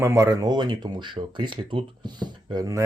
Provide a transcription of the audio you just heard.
Мариновані, тому що кислі тут не.